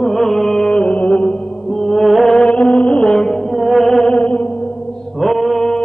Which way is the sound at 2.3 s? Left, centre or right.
Left.